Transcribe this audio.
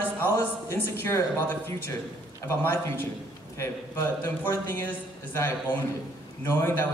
I was insecure about the future, about my future. Okay, but the important thing is that I owned it, knowing that.